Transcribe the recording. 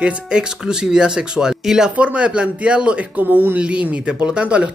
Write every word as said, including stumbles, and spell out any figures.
Que es exclusividad sexual. Y la forma de plantearlo es como un límite. Por lo tanto, a los